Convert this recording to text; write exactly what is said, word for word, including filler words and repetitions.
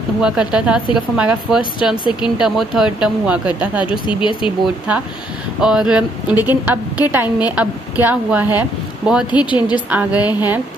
हुआ करता था, सिर्फ हमारा first term, second term और थर्ड टर्म हुआ करता था जो C B S E board था। और लेकिन अब के टाइम में अब क्या हुआ है, बहुत ही चेंजेस आ गए हैं।